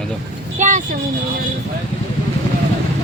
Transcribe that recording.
ક્યાં છે મમ્મી?